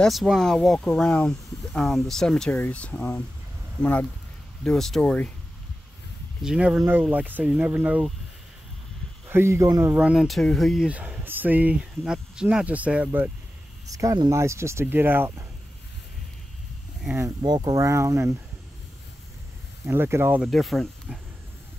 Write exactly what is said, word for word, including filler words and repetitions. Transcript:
That's why I walk around um, the cemeteries um, when I do a story. 'Cause you never know, like I say, you never know who you're gonna run into, who you see. Not, not just that, but it's kinda nice just to get out and walk around and, and look at all the different